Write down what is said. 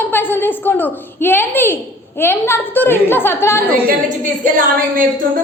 పైసలు తీసుకోండు. ఏంది, ఏం నడుపుతురు ఇంట్లో సత్రాలు? దగ్గర నుంచి తీసుకెళ్ళి ఆమె మేపుతుండు.